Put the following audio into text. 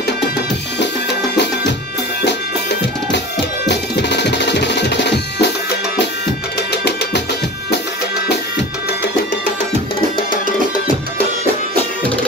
(no speech)